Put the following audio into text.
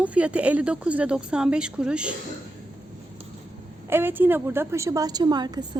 Fiyatı 59 lira 95 kuruş. Evet, yine burada Paşabahçe markası.